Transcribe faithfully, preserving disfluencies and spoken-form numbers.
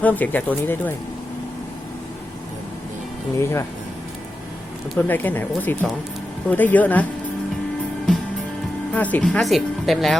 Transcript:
เพิ่มเสียงจากตัวนี้ได้ด้วย ตรงนี้ใช่ป่ะ มันเพิ่มได้แค่ไหน โอ้สี่สองเออได้เยอะนะ ห้าสิบ ห้าสิบ เต็มแล้ว